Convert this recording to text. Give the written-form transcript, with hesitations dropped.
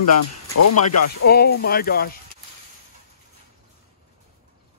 Down. Oh my gosh. Oh my gosh.